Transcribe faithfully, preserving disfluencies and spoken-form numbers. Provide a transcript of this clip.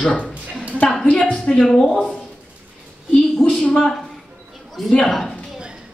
Так, Глеб Столяров и Гусева Лера.